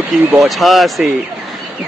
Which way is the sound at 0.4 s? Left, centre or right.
Centre.